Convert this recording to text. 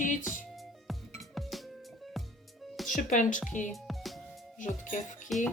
Trzy pęczki rzodkiewki.